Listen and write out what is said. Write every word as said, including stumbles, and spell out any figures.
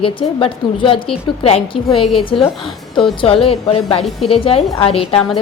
লেগেছে, বাট তুর্য আজকে একটু ক্র্যাঙ্কি হয়ে গেছিলো। তো চলো, এরপরে বাড়ি ফিরে যাই। আর এটা আমাদের।